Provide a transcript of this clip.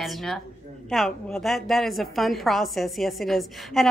That enough? Oh, well, that is a fun process. Yes, it is. And